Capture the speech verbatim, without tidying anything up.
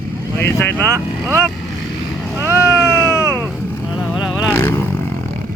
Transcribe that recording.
Mag-inside ba? Up! Oh! Wala, wala, wala.